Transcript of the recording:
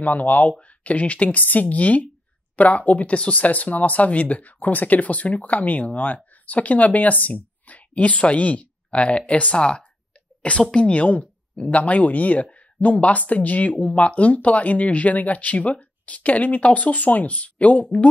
Manual que a gente tem que seguir para obter sucesso na nossa vida, como se aquele fosse o único caminho, não é? Só que não é bem assim. Isso aí, essa opinião da maioria, não basta de uma ampla energia negativa que quer limitar os seus sonhos. Eu